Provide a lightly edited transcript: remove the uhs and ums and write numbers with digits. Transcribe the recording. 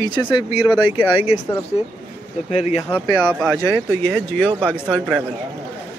पीछे से पीर वधाई के आएंगे इस तरफ से तो फिर यहाँ पे आप आ जाएँ तो यह है जियो पाकिस्तान ट्रैवल।